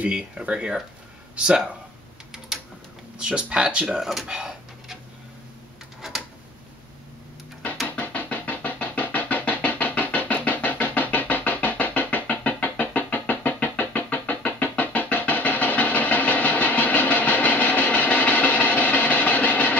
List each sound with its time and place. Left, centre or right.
0.0 s speech: right
3.2 s speech: centre
4.0 s speech: centre
4.3 s a sound: centre
8.0 s music: left